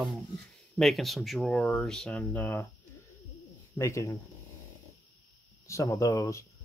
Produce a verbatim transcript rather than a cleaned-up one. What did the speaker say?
I'm making some drawers and uh, making some of those.